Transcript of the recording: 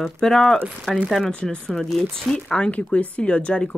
Però all'interno ce ne sono 10, anche questi li ho già ricomprati.